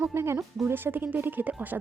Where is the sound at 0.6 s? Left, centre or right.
Right.